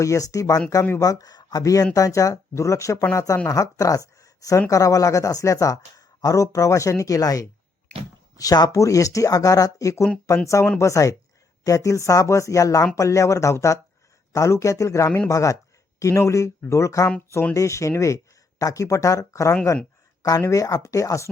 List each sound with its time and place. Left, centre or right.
0.0 s speech: left
1.6 s speech: left
3.4 s speech: left